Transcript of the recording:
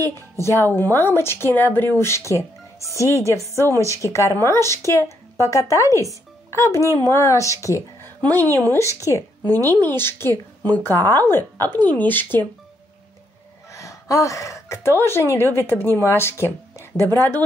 Я у мамочки на брюшке, сидя в сумочке-кармашке, покатались обнимашки. Мы не мышки, мы не мишки, мы коалы-обнимишки. Ах, кто же не любит обнимашки? Добродушные.